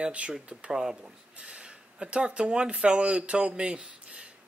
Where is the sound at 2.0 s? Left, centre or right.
Right.